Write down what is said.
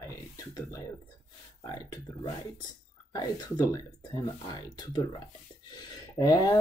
Eye to the left, eye to the right, eye to the left, and eye to the right. And